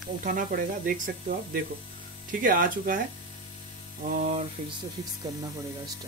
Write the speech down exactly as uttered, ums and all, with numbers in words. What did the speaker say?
उठाना पड़ेगा, देख सकते हो आप, देखो ठीक है आ चुका है। और फिर से फिक्स करना पड़ेगा।